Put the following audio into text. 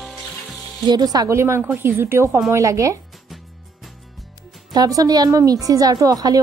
যিহেতু ছাগলী মাংস সিজোতেও সময় লাগে। তাৰপিছত ইয়াত মই মিক্সি জাৰটো অখালি।